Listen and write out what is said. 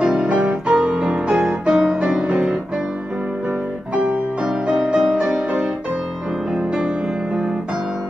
(no speech)